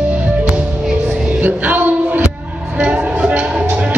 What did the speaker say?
But I won't cry, cry, cry, cry.